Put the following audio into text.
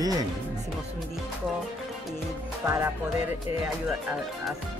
Bien. Hicimos un disco y para poder ayudar a